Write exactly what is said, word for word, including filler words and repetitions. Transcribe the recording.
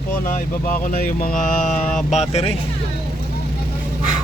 Po na ibaba ko na yung mga battery.